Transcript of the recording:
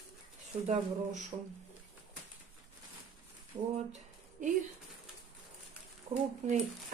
Сюда брошу. Вот. И крупный.